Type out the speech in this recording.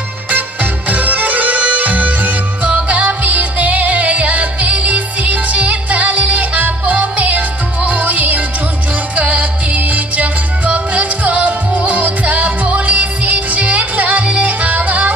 Кога видея две лисичета, леле, а помежду им джунджурка тича. Ко кръчко буца по лисичета, леле, ала.